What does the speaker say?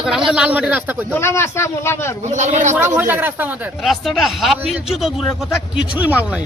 আমাদের লাল মাটির রাস্তা কই? রাস্তাটা হাফ ইঞ্চি তো দূরের কথা, কিছুই মাল নাই।